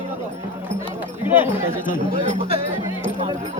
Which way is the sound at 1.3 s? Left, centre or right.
Centre.